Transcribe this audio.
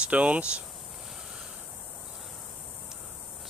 Stones.